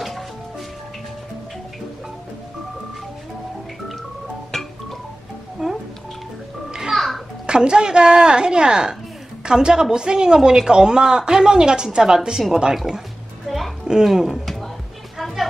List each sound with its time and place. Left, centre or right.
5.6 s music: centre
7.4 s a woman's voice: right
13.5 s music: centre
13.8 s speech: centre
14.4 s a sound: centre
15.1 s music: centre